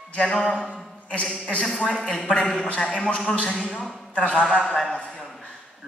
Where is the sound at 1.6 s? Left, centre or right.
Centre.